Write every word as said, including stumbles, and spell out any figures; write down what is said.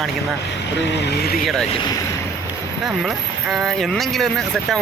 കാണിക്കുന്ന ഒരു നീതികേടായിരിക്കും. നമ്മൾ എന്നെങ്കിലും ഒന്ന് സെറ്റാവും.